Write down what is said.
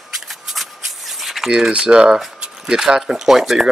is the attachment point that you're going